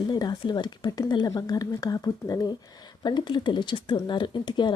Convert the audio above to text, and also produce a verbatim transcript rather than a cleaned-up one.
ఈ రాశుల వారికి పట్టిందల్లా బంగారమే కాబోతుందని పండితులు తెలియజేస్తూ ఉన్నారు. ఇంతకీ ఆ